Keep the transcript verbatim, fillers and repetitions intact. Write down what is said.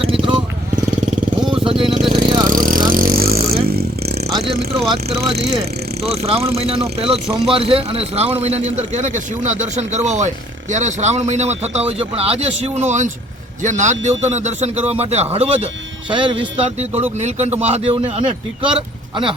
મિત્રો, હું સંજય નંદેસરિયા, હળવદ ક્રાંતિ ન્યૂઝ ટુડે. આજે મિત્રો વાત કરવા જઈએ તો શ્રાવણ મહિનાનો પહેલો જ સોમવાર છે અને શ્રાવણ મહિનાની અંદર કહે ને કે શિવના દર્શન કરવા હોય ત્યારે શ્રાવણ મહિનામાં થતા હોય છે, પણ આજે શિવનો અંશ જે નાગ દેવતાના દર્શન કરવા માટે હળવદ શહેર વિસ્તારથી થોડુંક નીલકંઠ મહાદેવને અને ટીકર અને.